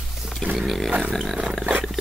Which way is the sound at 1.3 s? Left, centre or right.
Centre.